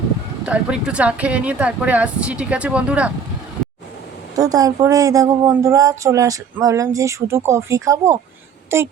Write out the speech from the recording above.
তারপর একটু চা খেয়ে নিয়ে তারপরে আসছি, ঠিক আছে বন্ধুরা? তো তারপরে এই দেখো বন্ধুরা চলে ভাবলাম যে শুধু কফি খাবো, তো।